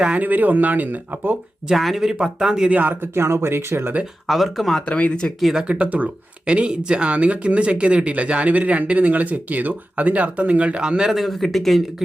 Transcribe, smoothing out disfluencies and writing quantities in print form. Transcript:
ജാനുവരി 1 ഇന്ന്. അപ്പോൾ ജാനുവരി 10-ാം തീയതി ആർക്കൊക്കെയാണോ പരീക്ഷയുള്ളത് അവർക്ക് മാത്രമേ ഇത് ചെക്ക് ചെയ്താൽ കിട്ടത്തുള്ളൂ. ഇനി നിങ്ങൾക്ക് ഇന്ന് ചെക്ക് ചെയ്ത് കിട്ടിയില്ല, ജാനുവരി 2-ന് നിങ്ങൾ ചെക്ക് ചെയ്തു, അതിന്റെ അർത്ഥം നിങ്ങൾ അന്നേരം നിങ്ങൾക്ക്.